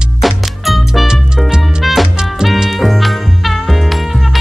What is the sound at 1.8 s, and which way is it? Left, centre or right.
Music, centre.